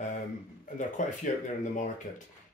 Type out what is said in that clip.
And there are quite a few out there in the market.